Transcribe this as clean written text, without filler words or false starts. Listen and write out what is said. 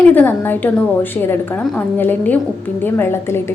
ഇത് നന്നായിട്ടൊന്ന് വാഷ് ചെയ്തെടുക്കണം. മഞ്ഞളിന്റെയും ഉപ്പിന്റെയും വെള്ളത്തിലിട്ടിട്ട്.